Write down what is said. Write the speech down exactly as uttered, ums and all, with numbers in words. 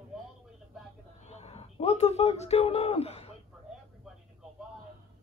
What the fuck's going on?